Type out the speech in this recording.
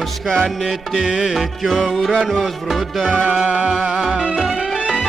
Χάνεται κι ο ουρανός βροντά.